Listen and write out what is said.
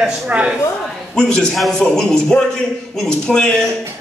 That's right. We was just having fun. We was working. We was playing.